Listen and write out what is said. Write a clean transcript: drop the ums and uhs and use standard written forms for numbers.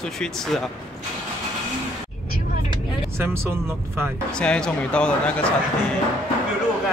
出去吃啊。Samsung Note 5，现在终于到了那个餐厅。